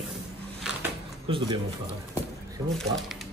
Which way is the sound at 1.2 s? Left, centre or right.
Centre.